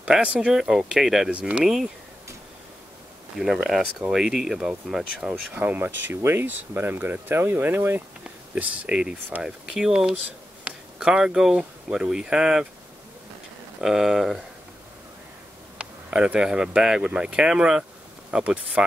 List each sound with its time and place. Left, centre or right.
0.0 s speech: centre
3.3 s speech: centre
5.5 s speech: centre
8.2 s speech: centre
13.7 s speech: centre
15.8 s speech: centre